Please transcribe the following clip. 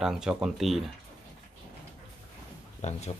Đang cho con ti này. Đang cho.